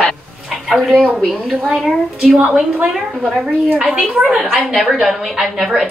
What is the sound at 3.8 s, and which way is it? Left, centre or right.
Speech, centre.